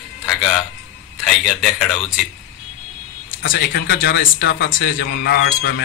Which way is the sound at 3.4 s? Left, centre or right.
Left.